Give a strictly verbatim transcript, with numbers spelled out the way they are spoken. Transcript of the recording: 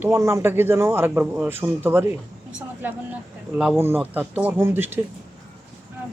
তোমার নামটা কি যেন আরেকবার আহ, শুনতে পারি? মোসাম্মদ লাবণ্য আক্তার। লাবণ্য আক্তার। তোমার হোম ডিস্ট্রিক্ট? আমার।